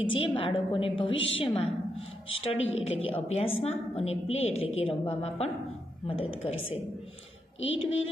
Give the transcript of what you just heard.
જે બાળકોને ભવિષ્યમાં સ્ટડી એટલે કે અભ્યાસમાં અને પ્લે એટલે કે રમવામાં પણ મદદ કરશે. It will.